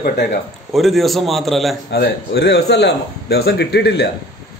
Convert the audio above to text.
പെട്ടേക്കാം. ഒരു ദിവസം മാത്രല്ലേ? അതെ, ഒരു ദിവസമല്ല, ദിവസം കിട്ടിയിട്ടില്ല.